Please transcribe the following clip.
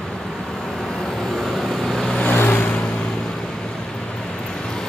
(no speech)